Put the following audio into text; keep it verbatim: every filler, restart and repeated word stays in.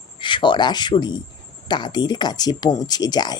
সরাসরি তাদের কাছে পৌঁছে যায়।